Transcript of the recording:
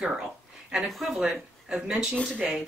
Girl, an equivalent of mentioning today.